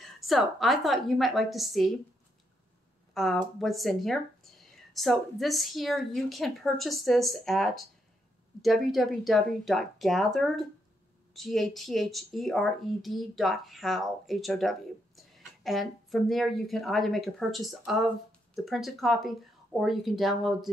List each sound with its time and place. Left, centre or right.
0.0 s speech: centre
3.2 s speech: centre